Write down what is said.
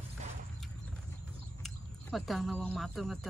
Wedang wong matur.